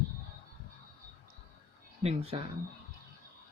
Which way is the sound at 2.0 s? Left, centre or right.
Right.